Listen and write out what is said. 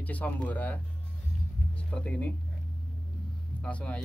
Cisambora seperti ini. Langsung aja.